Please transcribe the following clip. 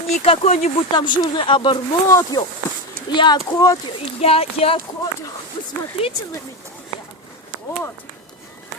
Не какой-нибудь там жирный обормот, йоу. Я кот, я кот. Посмотрите на меня. Я кот.